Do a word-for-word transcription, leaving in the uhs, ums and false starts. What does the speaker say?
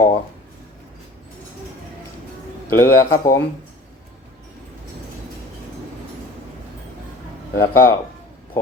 เกลือครับผม แล้วก็